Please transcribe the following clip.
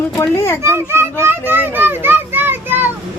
করলেই একদম সুন্দর প্লেন হয়ে যাবে।